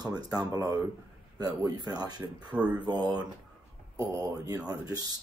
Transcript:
Comments down below that what you think I should improve on, or, you know, just